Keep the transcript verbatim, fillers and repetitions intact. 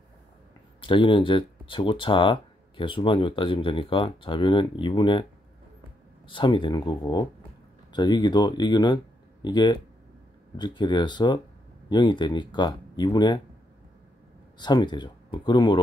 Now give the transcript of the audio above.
자, 여기는 이제 최고차 계수만 요 따지면 되니까 좌변은 이분의 삼이 되는 거고, 자, 여기도 여기는 이게 이렇게 되어서 영이 되니까 이분의 삼이 되죠. 그러므로.